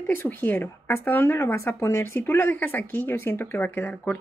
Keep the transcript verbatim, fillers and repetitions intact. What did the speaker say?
Te sugiero, ¿hasta dónde lo vas a poner? Si tú lo dejas aquí, yo siento que va a quedar corto.